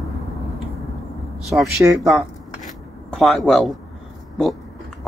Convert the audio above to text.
So I've shaped that quite well, but